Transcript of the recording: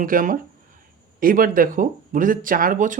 অঙ্কে আমার। এইবার দেখো বলেছে 4 বছর।